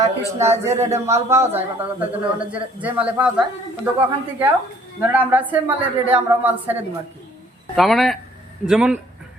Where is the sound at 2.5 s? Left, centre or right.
Centre.